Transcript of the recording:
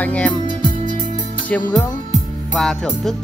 Anh em chiêm ngưỡng và thưởng thức.